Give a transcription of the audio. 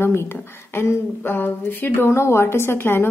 And if you don't know what is a